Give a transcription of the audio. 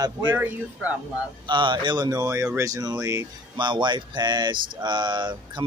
Where are you from, love? Illinois originally. My wife passed coming.